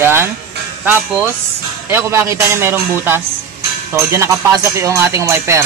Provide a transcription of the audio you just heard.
Yan. Tapos, ayan kung makikita nyo merong butas. So, dyan nakapasok yung ating wiper.